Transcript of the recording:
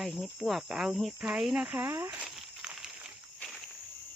เห็ดปวกเอาเห็ดไข่นะคะ